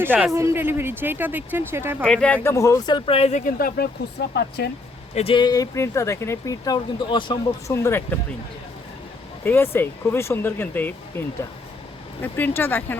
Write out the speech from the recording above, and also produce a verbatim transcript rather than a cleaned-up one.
আছে। Home delivery, যেটা দেখছেন সেটাই পাবেন। এটা একদম হোলসেল প্রাইসে কিন্তু আপনারা খুচরা পাচ্ছেন। এই যে এই প্রিন্টটা দেখেন, এই প্রিন্টটাও কিন্তু অসম্ভব সুন্দর একটা প্রিন্ট, ঠিক আছে? খুবই সুন্দর কিন্তু এই প্রিন্টটা। এই প্রিন্টটা দেখেন।